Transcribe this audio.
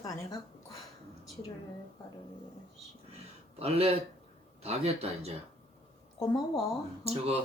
안 해갖고 7월 8월 빨래 다 겠다 이제. 고마워. 저거.